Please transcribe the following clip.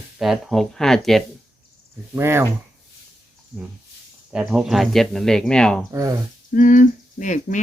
8657 แมว 8657 นั่นเลขแมว เออ เลขแม